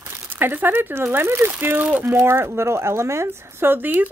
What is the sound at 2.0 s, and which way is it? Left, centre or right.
Speech, right.